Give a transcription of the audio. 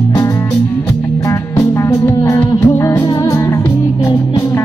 Ang paglaho ng sikat ng